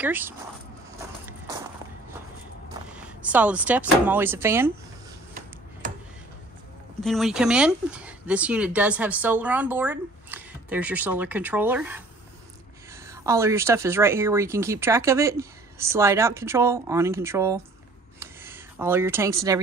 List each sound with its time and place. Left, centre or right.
0.0 s speech: centre
2.9 s speech: centre
5.8 s tick-tock: right
7.0 s speech: centre
13.0 s speech: centre
18.2 s a sound: centre